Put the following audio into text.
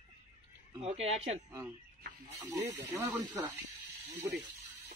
Okay, action. Camera కూడా తీసుకురా ఇంకోటి.